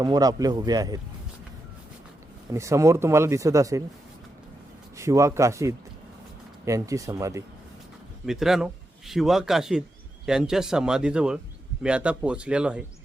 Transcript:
समोर आपले उभे आहेत आणि समोर तुम्हाला दिसत असेल शिवा काशीद यांची समाधी. मित्रांनो, शिवा काशीद यांच्या समाधीजवळ मी आता पोचलेलो आहे.